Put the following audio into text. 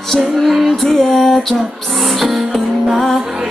Teardrops in my.